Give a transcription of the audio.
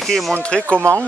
Et montrer comment.